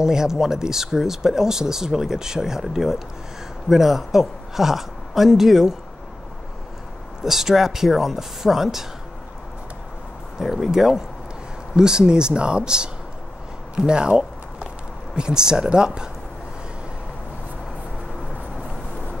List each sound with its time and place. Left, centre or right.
0.0 s a woman's voice: centre
7.2 s speech: centre
10.4 s speech: centre
13.7 s a sound: centre
15.1 s speech: centre